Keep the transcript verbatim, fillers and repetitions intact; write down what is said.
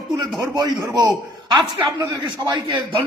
তুলে ধরবই ধরবো। আজকে আপনাদেরকে সবাইকে ধন্যবাদ।